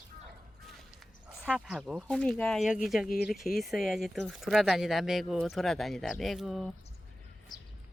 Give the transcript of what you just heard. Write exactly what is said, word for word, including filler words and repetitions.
삽하고 호미가 여기저기 이렇게 있어야지 또 돌아다니다 매고 돌아다니다 매고.